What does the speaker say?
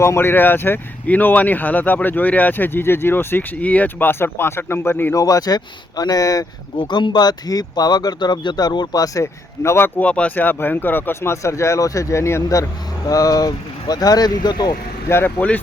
મળી રહ્યા છે. ઇનોવાની હાલત આપણે જોઈ રહ્યા છે. GJ 06 EH 6265 નંબરની ઇનોવા છે અને ઘોઘંબાથી પાવાગઢ તરફ જતા રોડ પાસે નવા કુવા પાસે આ ભયંકર અકસ્માત સર્જાયેલો છે, જેની અંદર વધારે વિગતો જ્યારે પોલીસ